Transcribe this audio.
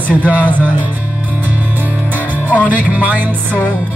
Ihr da seid. Und ich mein's so.